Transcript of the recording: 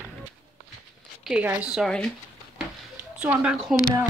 Okay guys, sorry. So I'm back home now.